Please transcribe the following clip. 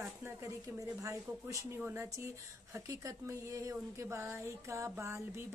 प्रार्थना करी कि मेरे भाई को कुछ नहीं होना चाहिए। हकीकत में ये है, उनके भाई का बाल भी।